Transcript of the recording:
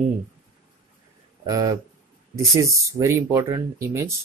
This is very important image.